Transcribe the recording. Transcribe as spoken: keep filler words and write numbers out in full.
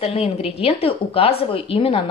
Остальные ингредиенты указываю именно на